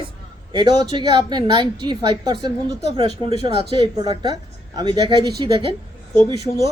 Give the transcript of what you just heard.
এটা হচ্ছে কি আপনি 95% পর্যন্ত ফ্রেশ কন্ডিশন আছে এই প্রোডাক্টটা। আমি দেখাই দিচ্ছি, দেখেন খুবই সুন্দর।